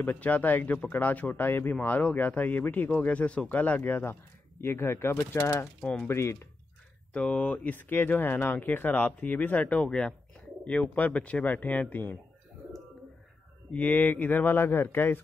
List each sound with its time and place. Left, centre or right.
0.0 s speech: left
7.2 s speech: centre
13.7 s speech: left